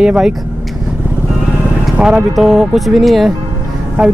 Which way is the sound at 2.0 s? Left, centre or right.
Centre.